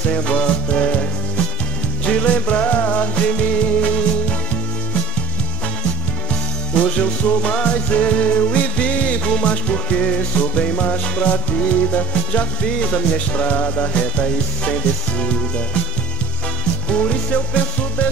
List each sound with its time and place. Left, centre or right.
0.4 s music: centre
2.0 s music: left
6.7 s music: left
16.9 s music: left